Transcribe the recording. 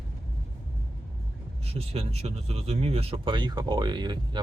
Щось я нічого не зрозумів, я що проїхав. Ой-ой-ой, я